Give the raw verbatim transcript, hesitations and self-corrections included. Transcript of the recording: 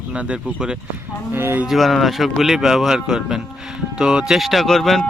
আপনাদের পুকুরে এই জীবাণুনাশকগুলি ব্যবহার করবেন। তো চেষ্টা করবেন।